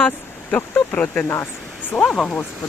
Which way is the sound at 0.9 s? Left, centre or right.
Left.